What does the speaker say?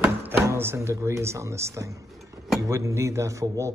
1,000 degrees on this thing. You wouldn't need that for wall.